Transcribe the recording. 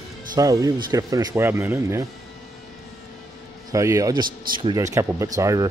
So yeah, we're just going to finish welding that in now. So yeah, I just screwed those couple bits over.